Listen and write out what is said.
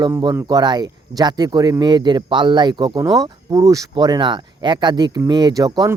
অবলম্বন করায়, যাতে করে মেয়েদের পাল্লায় কখনো পুরুষ পড়ে না। একাধিক মেয়ে যখন